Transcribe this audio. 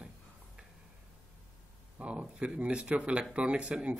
और फिर Ministry of Electronics and